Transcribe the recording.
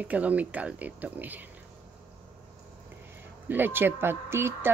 Quedó mi caldito, miren. Le eché patita,